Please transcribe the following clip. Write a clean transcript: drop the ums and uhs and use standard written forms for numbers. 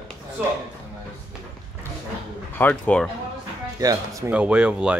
Hardcore. Yeah, it's me. A way of life.